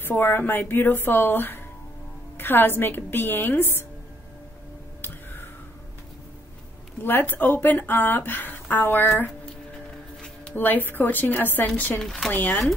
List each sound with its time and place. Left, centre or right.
0.0 s speech: left
5.0 s a sound: left
7.0 s speech: left
10.5 s speech: left
12.0 s speech: centre
12.3 s speech: left